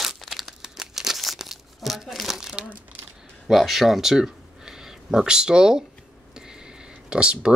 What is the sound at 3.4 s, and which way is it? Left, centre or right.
Speech, centre.